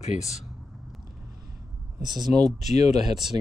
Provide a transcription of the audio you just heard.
Piece. This is an old geode I had sitting